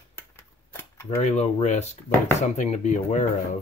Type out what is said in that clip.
Very low risk, but it's something to be aware of.